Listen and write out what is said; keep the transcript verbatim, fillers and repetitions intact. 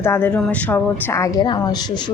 তাদের রুমের সব হচ্ছে আগের, আমার শ্বশুর।